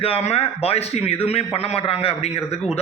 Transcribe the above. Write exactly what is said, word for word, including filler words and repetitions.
Boys team எதுவுமே பண்ண மாட்டாங்க அப்படிங்கிறதுக்கு.